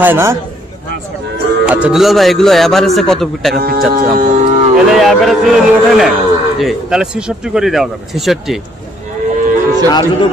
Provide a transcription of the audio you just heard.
ভাই না? আচ্ছা দুলাল ভাই, এগুলো এভারেজে কত টাকা পিস চাচ্ছেন আপনার? এলে এভারেজ যদি লোটে নেয় তাহলে 66 করে দেওয়া যাবে। 66। আর যদি